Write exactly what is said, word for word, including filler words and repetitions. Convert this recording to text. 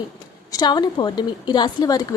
శ్రావణ పౌర్ణమి ఈ రాశుల వారికి.